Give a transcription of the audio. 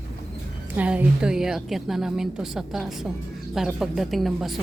Ah, ito, iaakyat na namin to sa taas, oh, para pagdating ng basura.